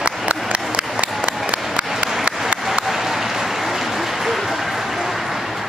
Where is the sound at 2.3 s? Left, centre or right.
Right.